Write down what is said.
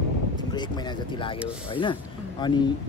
तिम्रो एक महिना जति लाग्यो होइन? अनि।